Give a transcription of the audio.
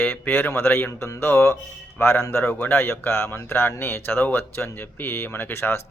పేరు మొదలై ఉంటుందో వారందరూ కూడా ఈ యొక్క మంత్రాన్ని చదవవచ్చు అని చెప్పి మనకి శాస్త్రం.